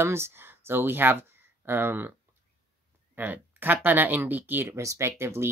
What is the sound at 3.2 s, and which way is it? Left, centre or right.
Speech, right.